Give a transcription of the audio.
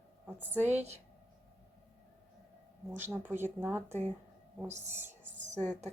Оцей можна поєднати ось з